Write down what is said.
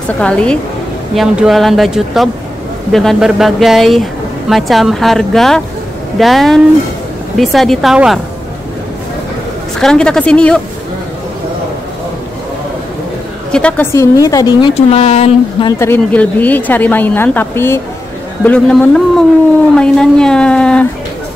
Sekali yang jualan baju top dengan berbagai macam harga dan bisa ditawar. Sekarang kita ke sini yuk. Kita ke sini tadinya cuman nganterin Gilby cari mainan, tapi belum nemu-nemu mainannya.